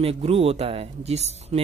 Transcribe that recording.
में ग्रूव होता है, जिसमें।